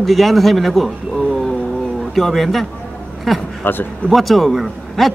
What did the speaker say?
ज्ञान छैन को त्यो अभियन्ता? हजुर। बच्चा हो मेरो।